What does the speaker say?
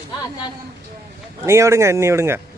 நீங்கள் விடுங்க, நீ விடுங்க.